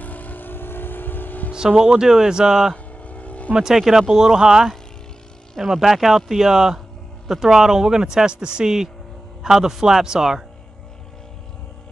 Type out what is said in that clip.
So what we'll do is I'm going to take it up a little high, and I'm going to back out the throttle, and we're going to test to see how the flaps are.